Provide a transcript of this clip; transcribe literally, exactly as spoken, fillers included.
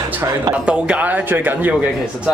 唱度假咧最緊要嘅其實真。